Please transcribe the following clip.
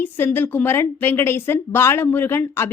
Senthilkumaran, Venkatesan, Balamurugan,